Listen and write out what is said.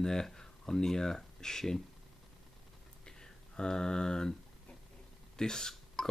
There on the shin. And this